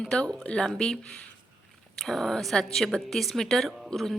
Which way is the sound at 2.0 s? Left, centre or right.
Centre.